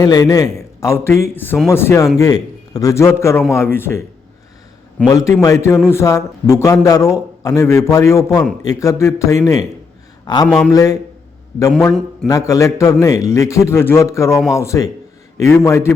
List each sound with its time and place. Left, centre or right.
0.0 s a man's voice: centre
5.0 s a man's voice: centre
5.7 s speech: centre
6.0 s a man's voice: centre
12.3 s a man's voice: centre